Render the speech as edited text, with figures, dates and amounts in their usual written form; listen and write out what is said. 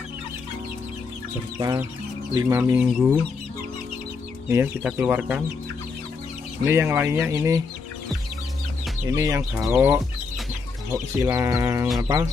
Serta 5 minggu ini ya kita keluarkan. Ini yang lainnya, ini yang gaok silang apa?